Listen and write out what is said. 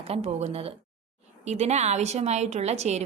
പോകുന്നത്. ഇതിന് ആവശ്യമായിട്ടുള്ള ചേരുവ.